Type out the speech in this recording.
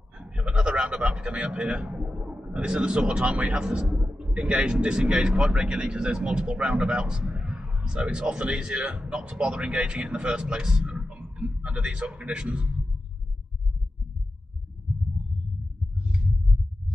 And we have another roundabout coming up here. And this is the sort of time where you have to engage and disengage quite regularly because there's multiple roundabouts. So it's often easier not to bother engaging it in the first place under these sort of conditions.